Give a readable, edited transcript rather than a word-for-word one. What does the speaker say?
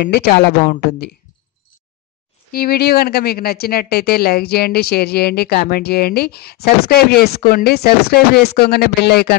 చాలా బాగుంటుంది. ఈ వీడియో కనుక మీకు నచ్చినట్టయితే లైక్ చేయండి, షేర్ చేయండి, కామెంట్ చేయండి, సబ్స్క్రైబ్ చేసుకోండి. Subscribe చేసుకోగానే bell icon.